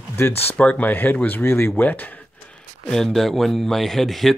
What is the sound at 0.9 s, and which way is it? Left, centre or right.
Speech, left.